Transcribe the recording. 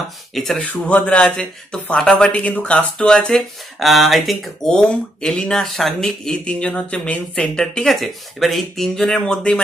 এছাড়া সুভদ্রা আছে, তো ফাটাফাটি কিন্তু কাস্টও আছে। I think Om, Elina, Sagnik এই তিনজন হচ্ছে মেইন সেন্টার, ঠিক আছে। এবার এই তিনজনের মধ্যেই।